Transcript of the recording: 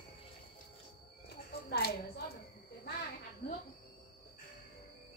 Cốc đầy và rót được cái ba cái hạt nước.